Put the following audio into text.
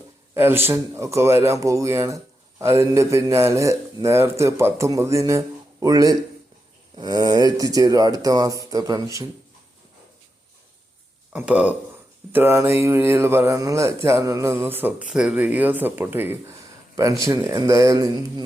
Election ഒക്കെ വരാൻ പോവുകയാണ്. അതിന്റെ പിന്നാലെ നേരത്തെ 19-ന് ഉള്ളിൽ എത്തിച്ചേരും അടുത്ത മാസത്തെ പെൻഷൻ. അപ്പോൾ ഇത്രയാണ് ഈ വീഡിയോയിൽ പറയാനുള്ള. ചാനലൊന്ന് സബ്സ്ക്രൈബ് ചെയ്യുക, സപ്പോർട്ട് ചെയ്യുക. പെൻഷൻ എന്തായാലും.